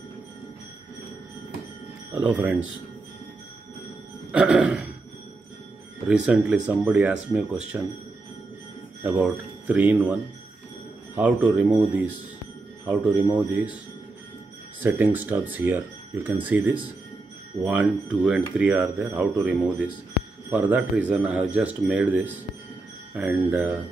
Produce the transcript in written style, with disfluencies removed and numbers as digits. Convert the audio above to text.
Hello friends. Recently somebody asked me a question about 3-in-1, how to remove these setting stubs here. You can see this 1, 2 and 3 are there. How to remove this? For that reason I have just made this, and